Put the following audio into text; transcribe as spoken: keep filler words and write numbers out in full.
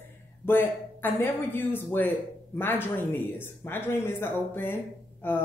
But I never use what my dream is. My dream is to open uh,